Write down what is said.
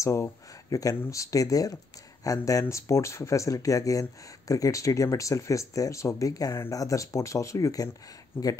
So you can stay there. And then sports facility, again, cricket stadium itself is there, so big, and other sports also you can get.